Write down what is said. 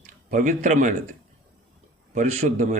పవిత్రమైనది, పరిశుద్ధమైన.